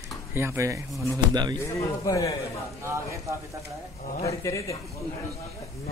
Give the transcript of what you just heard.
यहाँ पे मनोज दावी।